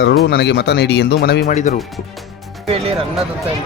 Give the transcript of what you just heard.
ನನಗೆ ಮತ ನೀಡಿ ಎಂದು ಮನವಿ ಮಾಡಿದರು. ರಂಗನಾಥ್ ಅಂತ.